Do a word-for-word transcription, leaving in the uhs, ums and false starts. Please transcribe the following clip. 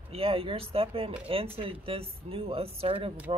Yeah, you're stepping into this new assertive role.